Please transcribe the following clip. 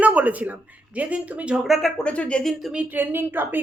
বলেছিলাম, যেদিন তুমি ঝগড়াটা করেছো, যেদিন তুমি ট্রেন্ডিং টপিক।